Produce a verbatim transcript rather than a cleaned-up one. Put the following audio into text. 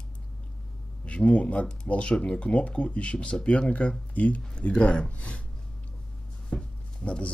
Жму на волшебную кнопку, ищем соперника и играем. Надо.